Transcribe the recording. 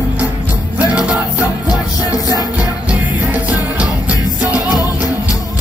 There are lots of questions that can't be answered or be solved.